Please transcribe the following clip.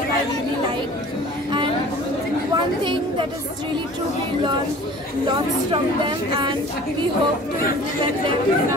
I really liked. And one thing that is really true, we learn lots from them and we hope to implement them in